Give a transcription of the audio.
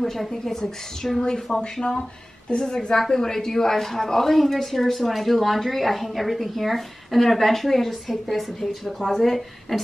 Which I think is extremely functional. This is exactly what I do. I have all the hangers here, so when I do laundry, I hang everything here, and then eventually I just take this and take it to the closet and